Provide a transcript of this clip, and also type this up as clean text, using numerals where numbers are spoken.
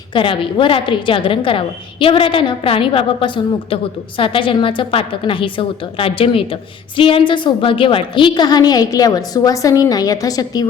करावी व रात्री जागरण करावं. या व्रतानं प्राणी पापापासून मुक्त होतो. साता जन्माचं पातक नाहीसं होतं, राज्य मिळतं, स्त्रियांचं सौभाग्य वाढतं. ही कहाणी ऐकल्यावर सुवासिनींना यथाशक्ती.